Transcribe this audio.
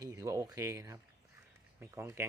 ที่ถือว่าโอเคนะครับ ไม่กองแกง